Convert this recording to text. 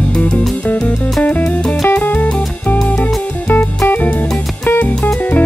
(no speech)